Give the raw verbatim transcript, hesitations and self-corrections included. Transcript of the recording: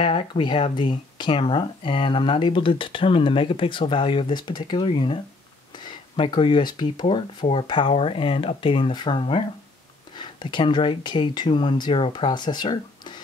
Back we have the camera, and I'm not able to determine the megapixel value of this particular unit. Micro U S B port for power and updating the firmware. The Kendryte K two one zero processor.